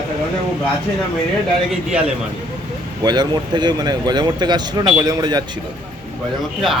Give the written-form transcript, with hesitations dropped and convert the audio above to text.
কারণে ও গাছে না মেরে ডাইরেক্ট এই দেয়ালে মারে। গজার মোড় থেকে, মানে গজার মোড় থেকে আসছিল না গজার মোড়ে যাচ্ছিল? গজার মোড় থেকে।